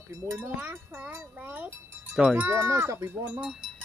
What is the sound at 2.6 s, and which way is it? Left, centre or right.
Speech, right.